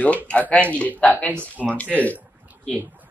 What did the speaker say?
Akan diletakkan di siku mangsa. Okey.